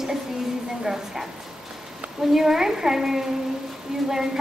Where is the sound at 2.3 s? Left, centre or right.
Centre.